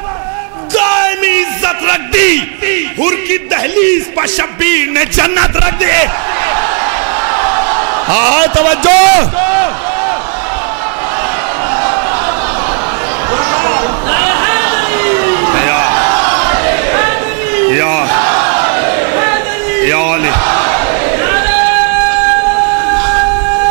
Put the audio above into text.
दायमी इज्जत रख दी, हुर की दहलीज पर शब्बीर ने जन्नत रख दी। हाँ तवज्जो। या अली।